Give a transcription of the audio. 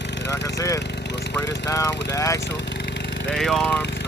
And like I said, we'll spray this down with the axle, the A-arms, the